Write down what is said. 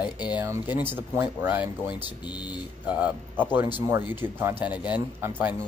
I am getting to the point where I am going to be uploading some more YouTube content again. I'm finally